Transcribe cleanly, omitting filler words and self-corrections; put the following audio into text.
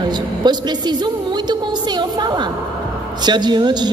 Anjo, pois preciso muito com o senhor falar. Se adiante.